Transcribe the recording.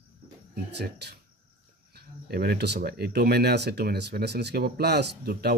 Z. এবাৰ এইটো চাবা, এইটো মাইনাছ, এইটো minus, minus minus কি হ'ব? প্লাছ। দুটা।